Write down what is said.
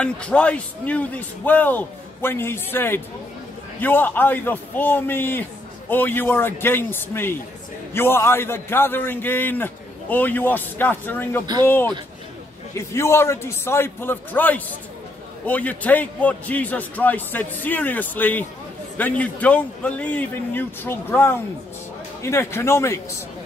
And Christ knew this well when he said, "You are either for me or you are against me. You are either gathering in or you are scattering abroad." If you are a disciple of Christ, or you take what Jesus Christ said seriously, then you don't believe in neutral grounds, in economics.